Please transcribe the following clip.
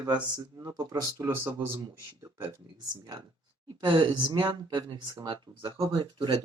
Was no po prostu losowo zmusi do pewnych zmian i zmian pewnych schematów zachowań, które